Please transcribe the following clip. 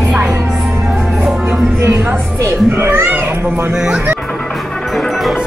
ใส่ ยงเกก็เจ็บ 한 번만 해.